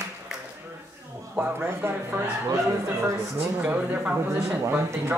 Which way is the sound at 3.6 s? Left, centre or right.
Centre.